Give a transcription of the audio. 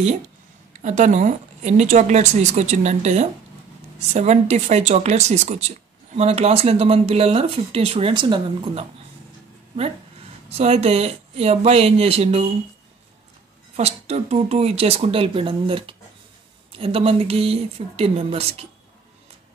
అతను ఎన్ని chocolates తీసుకొచ్చిండంటే 75 chocolates తీసుకొచ్చిండు. మన క్లాస్లో ఎంతమంది పిల్లలు ఉన్నారు? 15 స్టూడెంట్స్ ఉన్నారు అనుకుందాం, రైట్? సో అయితే ఈ అబ్బాయి ఏం చేసిండు, ఫస్ట్ 2 2 ఇచ్చేసుకుంటూ వెళ్ళిపోయిండు అందరికీ. ఎంతమందికి? 15 మెంబర్స్కి.